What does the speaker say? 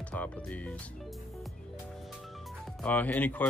Top of these. Any questions?